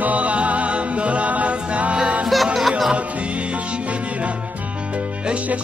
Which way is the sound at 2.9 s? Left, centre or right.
Right.